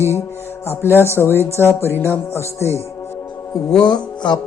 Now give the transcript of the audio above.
आपल्या सवयींचा परिणाम असते व.